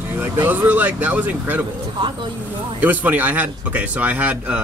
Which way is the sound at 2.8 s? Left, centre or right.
Right.